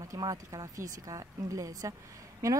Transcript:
Matematica, la fisica, inglese, mi hanno